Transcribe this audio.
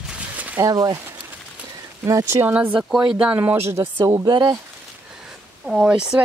Evo je. Znači ona za koji dan može da se ubere. Sve.